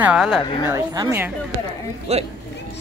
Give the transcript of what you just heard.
No, I love you, Millie. Come here. Look.